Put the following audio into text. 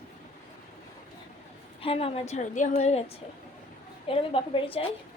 হ্যাঁ মা, আমার ঝাড়ু দেওয়া হয়ে গেছে। এবার আমি বাপের বাড়ি যাই।